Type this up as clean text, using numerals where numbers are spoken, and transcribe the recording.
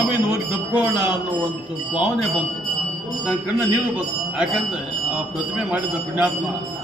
ಸ್ವಾಮಿನ ಹೋಗಿ ತಪ್ಕೋಣ ಅನ್ನೋ ಒಂದು ಭಾವನೆ ಬಂತು. ನನ್ನ ಕಣ್ಣ ನೀರು ಬಂತು. ಯಾಕಂದರೆ ಆ ಪ್ರತಿಮೆ ಮಾಡಿದ ಪುಣ್ಯಾತ್ಮ.